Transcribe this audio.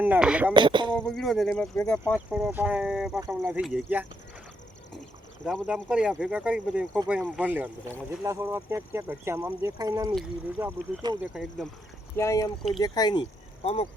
ના આવે. આમ એક છોડવો બગડ્યો ને એમાં ભેગા પાંચ છોડવા પાસે પાછા ઓલા થઈ જાય. ક્યાં આ બધા આમ કરી, આ ભેગા કરી, બધે ખોભાઈ આમ ભરી લેવાનું બધા. એમાં જેટલા છોડવા ક્યાંક ક્યાંક જ છે, આમ આમ દેખાય નામી ગયું. જો આ બધું કેવું દેખાય એકદમ, ક્યાંય આમ કોઈ દેખાય નહીં. અમુક.